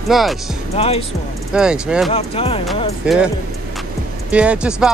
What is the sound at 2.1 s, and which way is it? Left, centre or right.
Speech, centre.